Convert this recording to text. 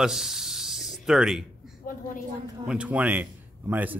Plus 30. 120. 120. Minus